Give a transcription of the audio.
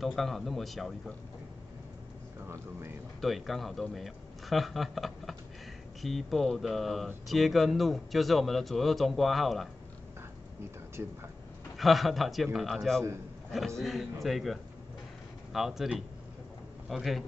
都刚好那么小一个。刚好都没有。对，刚好都没有。Keyboard 的接根路就是我们的左右中括号啦。你打键盘。哈哈，打键盘 R+5，这个，好，这里，OK。